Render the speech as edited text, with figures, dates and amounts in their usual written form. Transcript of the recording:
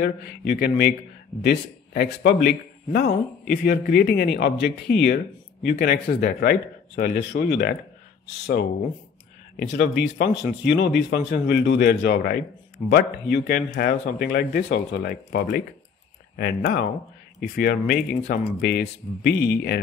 You can make this x public. Now if you are creating any object here, you can access that, right? So I'll just show you that. So instead of these functions, you know, these functions will do their job, right? But you can have something like this also, like public. And now if you are making some base B and